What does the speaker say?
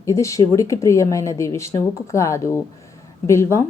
ఇది శివుడికి ప్రియమైనది, విష్ణువుకు కాదు. బిల్వం.